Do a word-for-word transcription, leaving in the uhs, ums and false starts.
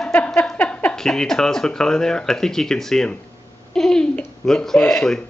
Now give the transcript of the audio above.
Can you tell us what color they are? I think you can see them. Look closely.